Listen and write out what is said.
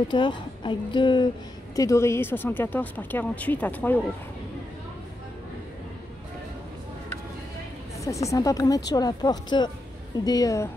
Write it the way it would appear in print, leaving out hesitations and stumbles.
Hauteur avec deux taies d'oreiller 74 par 48 à 3 €. Ça c'est sympa pour mettre sur la porte des